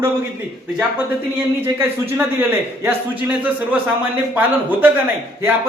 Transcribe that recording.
बघितली तर ज्या पद्धतीने यांनी जे काही सूचना दिलेल्या आहे, या सूचनेचं सर्वसामान्य पालन होतं का नाही हे आपण.